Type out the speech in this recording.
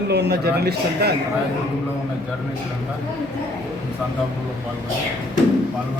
ఉన్న జర్నలిస్ట్ అంతా రాయదుర్గంలో ఉన్న జర్నలిస్టులంతా సంతాపంలో పాల్గొని.